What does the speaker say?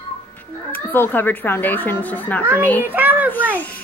Full coverage foundation is just not for me.